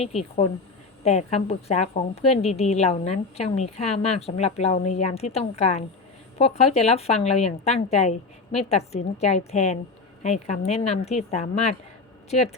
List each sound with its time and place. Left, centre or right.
1.0 s a woman's voice: left